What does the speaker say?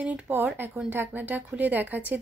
Minute পর এখন ঢাকনাটা খুলে দেখাচ্ছি।